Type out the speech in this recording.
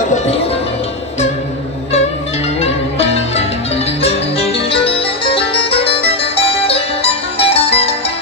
Cho tiếng.